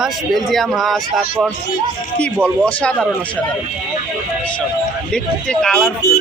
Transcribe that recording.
হাঁস, বেলজিয়াম হাঁস, তারপর কি বলবো, অসাধারণ অসাধারণ দেখতে, কালারফুল।